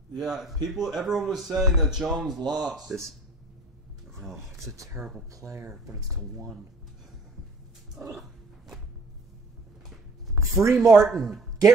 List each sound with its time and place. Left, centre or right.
0.1 s speech: centre
4.2 s speech: centre
5.3 s speech: right
8.1 s dog: centre
10.3 s a sound: right
10.9 s speech: centre